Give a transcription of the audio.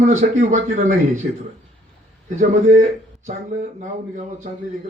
होण्यासाठी उभा केलं नाही हे क्षेत्र. ह्याच्यामध्ये चांगलं नाव निघावं, चांगले लेकरं.